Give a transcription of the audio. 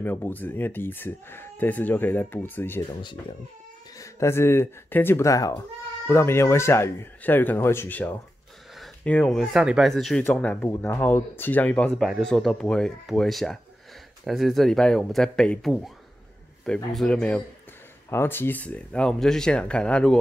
没有布置，因为第一次，这次就可以再布置一些东西这样。但是天气不太好，不知道明天会不会下雨，下雨可能会取消。因为我们上礼拜是去中南部，然后气象预报是本来就说都不会下，但是这礼拜我们在北部，北部是就没有，好像70欸，然后我们就去现场看，那如果。